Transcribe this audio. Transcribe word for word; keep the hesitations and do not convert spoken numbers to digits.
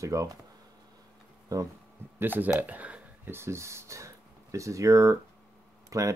Ago. So this is it. This is this is your Planet.